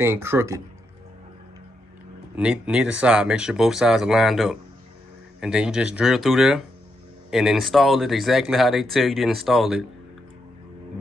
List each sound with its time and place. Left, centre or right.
0.0 s speech: centre
2.3 s speech: centre